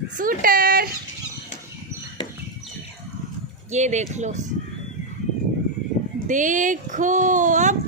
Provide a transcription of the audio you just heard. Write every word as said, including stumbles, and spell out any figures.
Sweater ये देख लो, देखो अब।